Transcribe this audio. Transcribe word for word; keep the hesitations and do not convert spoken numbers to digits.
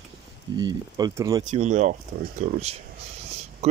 И альтернативные авторы, короче.